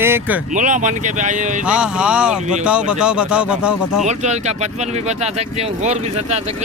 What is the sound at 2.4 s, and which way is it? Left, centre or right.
Speech, right.